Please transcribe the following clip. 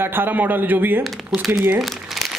18 model जो भी है उसके लिए है।